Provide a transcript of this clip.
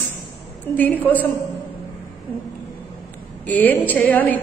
దీనికోసం ఏం చేయాలి?